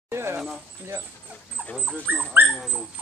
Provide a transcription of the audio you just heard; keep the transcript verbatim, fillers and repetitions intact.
Ja, ja. Ja. Das wird noch einer.